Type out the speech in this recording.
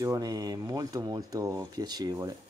Molto molto piacevole.